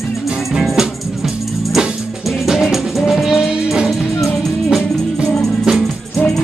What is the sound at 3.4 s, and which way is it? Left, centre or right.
Music, centre.